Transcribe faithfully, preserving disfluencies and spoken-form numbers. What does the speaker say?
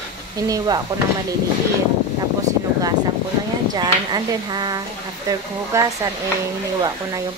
Hiniwa ko ng maliliit. Tapos hinugasan ko na yan dyan. And then ha, after ko hugasan, eh, hiniwa ko na yung